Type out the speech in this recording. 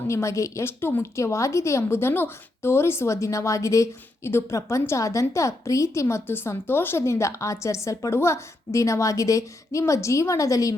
ನಿಮಗೆ ಎಷ್ಟು ಮುಖ್ಯವಾಗಿದೆ ಎಂಬುದನ್ನು ತೋರಿಸುವ ದಿನವಾಗಿದೆ. ಇದು ಪ್ರಪಂಚಾದ್ಯಂತ ಪ್ರೀತಿ ಮತ್ತು ಸಂತೋಷದಿಂದ ಆಚರಿಸಲ್ಪಡುವ ದಿನವಾಗಿದೆ. ನಿಮ್ಮ ಜೀವನದಲ್ಲಿ.